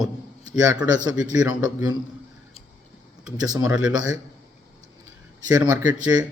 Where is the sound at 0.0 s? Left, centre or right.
Centre.